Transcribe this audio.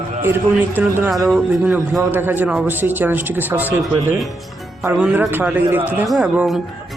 এরকম নিত্য নতুন আরও বিভিন্ন ভ্লগ দেখার জন্য অবশ্যই চ্যানেলটিকে সাবস্ক্রাইব করে দেবে। আর বন্ধুরা, খেলাটাকে দেখতে থাকো এবং।